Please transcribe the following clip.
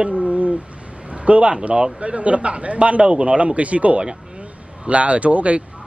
Cơ bản của nó, tức là ban đầu của nó là một cái xi cổ anh ạ. Là ở chỗ cái.